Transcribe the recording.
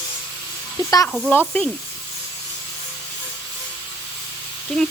พี่ตาหกล้อซิ่ง กิน